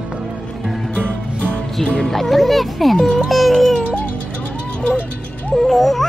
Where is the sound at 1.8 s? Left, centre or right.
Centre.